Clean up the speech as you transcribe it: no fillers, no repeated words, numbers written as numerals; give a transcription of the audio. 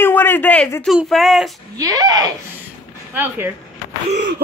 What is that? Is it too fast? Yes! I don't care.